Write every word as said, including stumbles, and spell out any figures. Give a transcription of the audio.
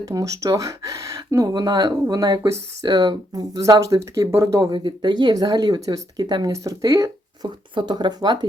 Тому що, ну, вона, вона якось е, завжди в такий бордовий віддає. І взагалі оці ось такі темні сорти фотографувати.